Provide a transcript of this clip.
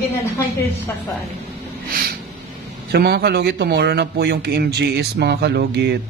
Ginalayo siya sa ano. So mga kalugit, tomorrow na po yung KMJS, mga kalugit.